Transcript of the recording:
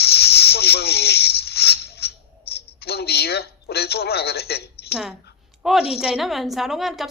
คนเบิ่งนี่เบิ่งดีไหมผู้ใดโทรมาก็ได้ ค่ะ โอ้ ดีใจนำอันสาวโรงงานกับ